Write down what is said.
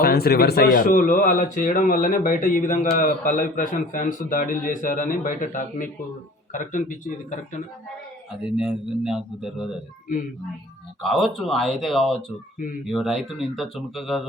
Fans reverse అయ్యారు. షోలో అలా చేయడం వల్లనే బయట ఈ విధంగా పల్లవి ప్రశాంత్ ఫ్యాన్స్ దాడులు చేశారని బయట టాక్. మీకు కరెక్ట్ అనిపించింది? ఇది కరెక్ట్ అని? అది నాకు తెలియదు అది. కావచ్చు, అయితే కావచ్చు. ఈ రైతుని ఇంత చునుకగా.